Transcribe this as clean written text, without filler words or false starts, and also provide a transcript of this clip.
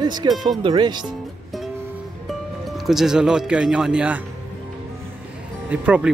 Let's go film the rest, because there's a lot going on here. They probably